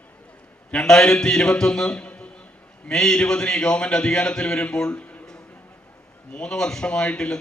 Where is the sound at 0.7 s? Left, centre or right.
Centre.